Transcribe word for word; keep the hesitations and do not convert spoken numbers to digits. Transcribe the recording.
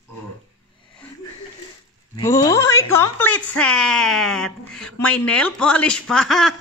Oh. Uy, complete set! May nail polish pa.